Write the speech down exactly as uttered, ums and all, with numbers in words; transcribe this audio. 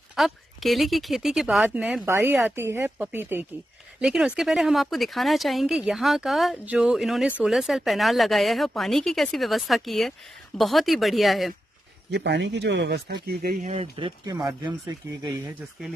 अब केले की खेती के बाद में बारी आती है पपीते की, लेकिन उसके पहले हम आपको दिखाना चाहेंगे यहाँ का जो इन्होंने solar cell panel लगाया है और पानी की कैसी व्यवस्था की है, बहुत ही बढ़िया है। ये पानी की जो व्यवस्था की गई है ड्रिप के माध्यम से की गई है, जिसके लिए।